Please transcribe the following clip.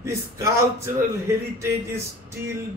This cultural heritage is still